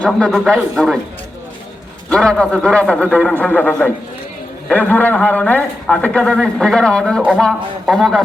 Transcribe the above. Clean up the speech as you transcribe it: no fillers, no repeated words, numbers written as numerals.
সংকেত যাই জোরে, জোরাত আছে, জোরাত আছে, দেখবেন সংকেত যাই। এই জোরার হারণে আতিক্কা জানে স্পিকার হবে ওমা অমুক।